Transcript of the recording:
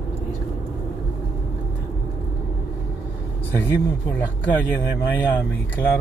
Seguimos por las calles de Miami, claro.